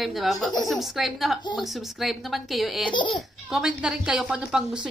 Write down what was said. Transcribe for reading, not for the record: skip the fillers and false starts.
Diba? Mag-subscribe naman kayo and comment na rin kayo kung ano pang gusto.